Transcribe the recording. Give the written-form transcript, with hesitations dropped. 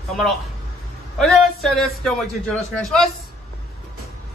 頑張ろう。おはようございます。です。今日も一日よろしくお願いします。